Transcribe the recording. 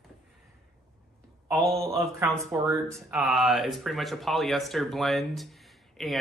All of Crown Sport is pretty much a polyester blend.